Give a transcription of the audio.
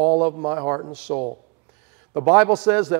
All of my heart and soul. The Bible says that